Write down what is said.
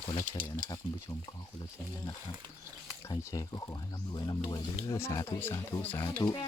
คนละแชร์นะครับคุณผู้ชมขอคนละแชร์นะครับ ใครแชร์ก็ขอให้ร่ำรวยร่ำรวยเด้อสาธุสาธุสาธุ